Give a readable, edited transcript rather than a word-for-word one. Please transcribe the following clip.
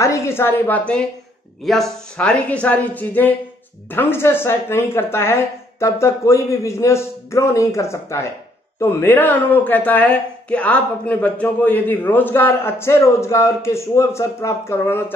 सारी की सारी बातें या सारी की सारी चीजें ढंग से सेट नहीं करता है, तब तक कोई भी बिजनेस ग्रो नहीं कर सकता है। तो मेरा अनुभव कहता है कि आप अपने बच्चों को यदि रोजगार, अच्छे रोजगार के सुअवसर प्राप्त करवाना।